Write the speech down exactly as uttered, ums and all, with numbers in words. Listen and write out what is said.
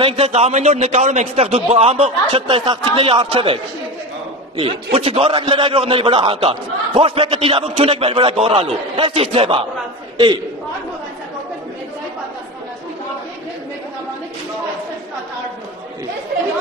Մենք ձեզ ամեն օր նկարում ենք, ստեղ դուք ամբողջ տեսախցիկների առջև եք։ Ու չգոռաք լրագրողների վրա հանկարծ։ Ոչ մեկը իրավունք չունեք մեր վրա գոռալու։ Էս ինչ ձև է։ Ի։ Պարոն Հովհաննիսյան, որպես մեդիայի պատասխանատու եկեք և մեկնաբանեք ինչ է այստեղ կատարվում։